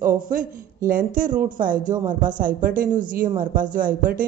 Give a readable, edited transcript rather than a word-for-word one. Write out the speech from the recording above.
of length √5। जो हमारे पास hypotenuse, ये हमारे पास जो।